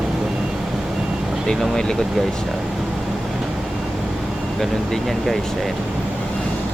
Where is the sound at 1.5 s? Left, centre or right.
Centre.